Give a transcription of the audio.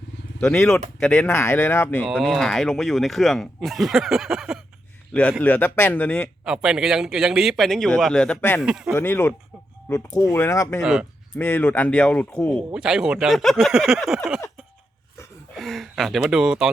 ตัวนี้หลุดกระเด็นหายเลยนะครับนี่ อ๋อ ตัวนี้หายลงไปอยู่ในเครื่อง เหลือแต่แป้นตัวนี้ เอาเป็นก็ยังดีเป็นยังอยู่อ่ะ เหลือแต่แป้น ตัวนี้หลุดคู่เลยนะครับ ไม่หลุดอันเดียวหลุดคู่ โอ้ใช้โหดจัง อ่ะเดี๋ยวมาดูตอน